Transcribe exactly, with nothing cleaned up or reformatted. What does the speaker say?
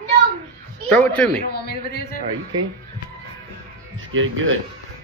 No. Throw it to me. You don't want me to videotape? All right, you can. Just get it good.